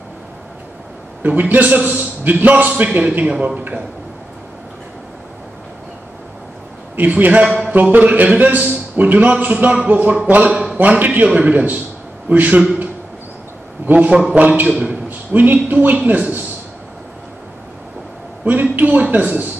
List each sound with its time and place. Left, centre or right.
1.2 s a man's voice: right
7.0 s a man's voice: right
7.4 s a man's voice: centre
7.9 s a man's voice: right
12.4 s a man's voice: right
13.8 s a man's voice: right
15.0 s a man's voice: right
18.4 s a man's voice: right